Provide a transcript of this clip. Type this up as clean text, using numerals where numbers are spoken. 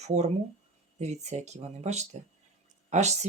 Форму. Дивіться, які вони, бачите? Аж.